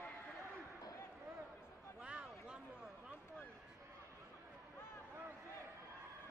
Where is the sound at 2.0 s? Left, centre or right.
Centre.